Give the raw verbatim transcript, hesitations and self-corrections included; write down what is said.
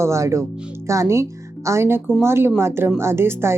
వాడు. కానీ ఆయన కుమారులు మాత్రం అదే స్థాయి.